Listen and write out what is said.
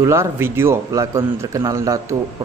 Tular video pelakon terkenal Datuk.